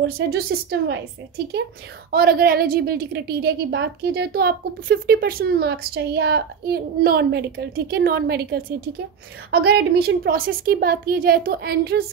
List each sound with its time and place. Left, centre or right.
0.0 s a woman's voice: right
2.0 s a woman's voice: right